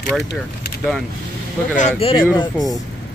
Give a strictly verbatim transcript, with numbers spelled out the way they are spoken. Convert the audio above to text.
Right there. Done. Look, Look at that. Beautiful.